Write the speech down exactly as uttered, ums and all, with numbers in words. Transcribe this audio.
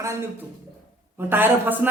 आणायला निघतो, मग टायर फसणार.